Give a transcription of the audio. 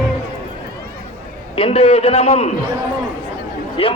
இன்றைய தினமும்.